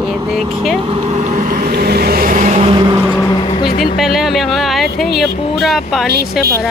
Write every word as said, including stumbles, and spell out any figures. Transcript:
ये देखिए, कुछ दिन पहले हम यहाँ आए थे, ये पूरा पानी से भरा।